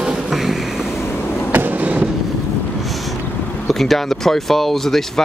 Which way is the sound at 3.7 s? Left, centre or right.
Centre.